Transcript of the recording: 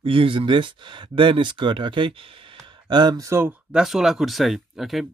using this, then it's good, okay? So that's all I could say, okay?